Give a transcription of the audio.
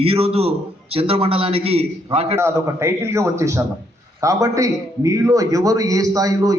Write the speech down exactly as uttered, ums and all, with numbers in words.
ఈరోజు చంద్రమండలానికి రాకెట్ అదొక టైటిల్గా వచ్చేసాను. కాబట్టి మీలో ఎవరు ఏ స్థాయిలో.